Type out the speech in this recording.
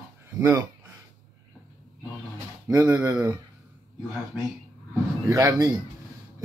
No. No, no, no. No, no, no, no. You have me. You have me.